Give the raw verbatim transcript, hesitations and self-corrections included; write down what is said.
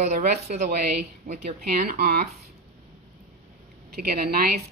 Go the rest of the way with your pan off to get a nice